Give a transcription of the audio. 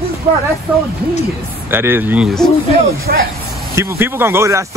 Bro, that's so genius. That is genius. Who sell traps? People gonna go to that store.